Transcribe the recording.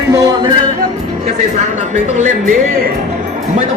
โมนะฮะเกษตรศาสตร์อันดับหนึ่งต้องเล่มนี้ ไม่ต้อง